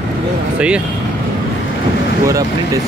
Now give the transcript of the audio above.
सही है। और अपनी।